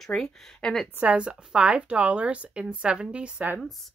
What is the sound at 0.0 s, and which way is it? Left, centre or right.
Speech, centre.